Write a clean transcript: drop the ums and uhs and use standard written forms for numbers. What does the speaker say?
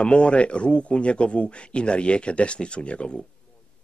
More ruku njegovu i na rijeke desnicu njegovu.